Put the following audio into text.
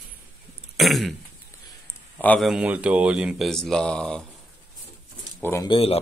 Avem multe ouă limpezi la porumbei, la